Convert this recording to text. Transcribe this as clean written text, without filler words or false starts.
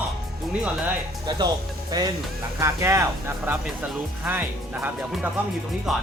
ดูนี่ก่อนเลย กระจกเป็นหลังคาแก้วนะครับ เป็นสลูปให้นะครับ เดี๋ยวคุณตากล้องอยู่ตรงนี้ก่อน